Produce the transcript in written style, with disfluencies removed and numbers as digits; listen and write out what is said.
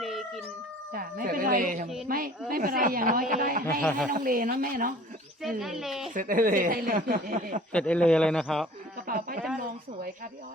เลกิน จ้ะไม่เป็นไรไม่เป็นไรอย่างน้อยก็ได้ให้น้องเลเนาะแม่เนาะ เซ็ตไอเล เสร็จได้เลย ไอเล เสร็จไอเลเลยนะครับ กระเป๋าป้าจำลองสวยค่ะพี่อ้อย